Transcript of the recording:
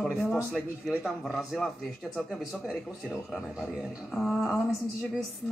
V poslední chvíli tam vrazila v ještě celkem vysoké rychlosti do ochranné bariéry. Ale myslím si, že by